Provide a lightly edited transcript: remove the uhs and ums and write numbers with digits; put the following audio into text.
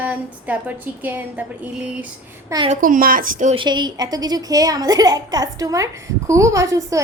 তারপর চিকেন, তারপর ইলিশ, নানা রকম মাছ। তো সেই এত কিছু খেয়ে আমাদের এক কাস্টমার খুব অসুস্থ।